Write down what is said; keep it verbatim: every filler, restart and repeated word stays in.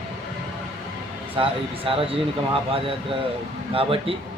సా ఇది సార్వజనిక మహాపాదయాత్ర కాబట్టి.